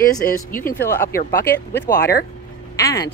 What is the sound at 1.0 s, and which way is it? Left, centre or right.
Speech, left.